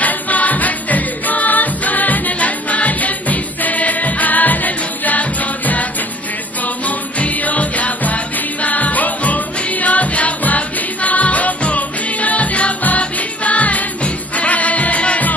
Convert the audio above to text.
Alma, gozo en el alma y en mi ser. Aleluya, gloria a Dios. Es como un río de agua viva, como un río de agua viva, como un río de agua viva en mi ser.